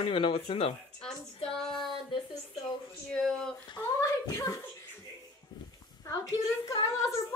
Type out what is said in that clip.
Don't even know what's in them. I'm done. This is so cute. Oh my god. How cute is Carlos?